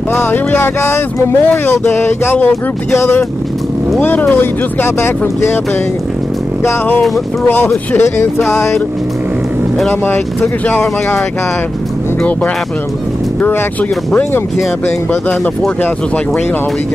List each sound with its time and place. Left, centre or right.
0.1 s speech: left
4.0 s speech: left
7.4 s speech: left
10.7 s speech: left